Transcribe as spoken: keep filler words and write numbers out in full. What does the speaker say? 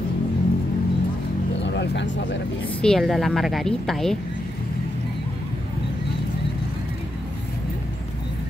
Yo no lo alcanzo a ver bien. Sí, el de la Margarita, eh.